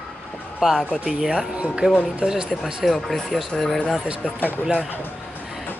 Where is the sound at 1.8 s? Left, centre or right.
Right.